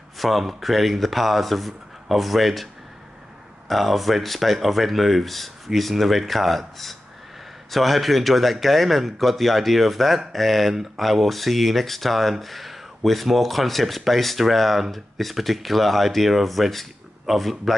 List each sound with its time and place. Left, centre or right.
0.2 s speech: centre